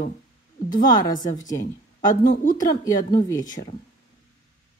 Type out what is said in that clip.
Два раза в день. Одну утром и одну вечером.